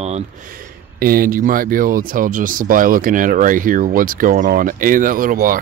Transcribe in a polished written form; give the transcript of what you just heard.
On. And you might be able to tell just by looking at it right here what's going on. And that little box.